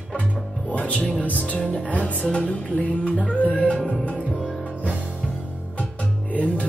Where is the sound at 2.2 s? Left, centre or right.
Left.